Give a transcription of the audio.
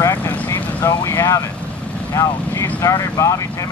Correct, and it seems as though we have it. Now, key starter Bobby Timmons.